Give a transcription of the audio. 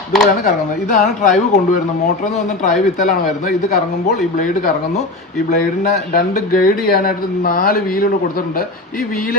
ഇതുപോലെയാണ് കറങ്ങുന്നത്. ഇതാണ് ഡ്രൈവ് കൊണ്ടുവരുന്നത്. മോട്ടോർ എന്ന് പറഞ്ഞാൽ ഡ്രൈവ് ഇത്തലാണ് വരുന്നത്. ഇത് കറങ്ങുമ്പോൾ ഈ ബ്ലേഡ് കറങ്ങുന്നു. ഈ ബ്ലേഡിനെ രണ്ട് ഗൈഡ് ചെയ്യാനായിട്ട് 4 വീലുകൾ കൊടുത്തിട്ടുണ്ട്. ഈ വീല്.